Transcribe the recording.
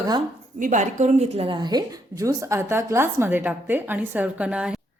बघा, मी बारीक करून घेतलेला आहे ज्यूस. आता ग्लासमध्ये टाकते आणि सर्व करणार आहे.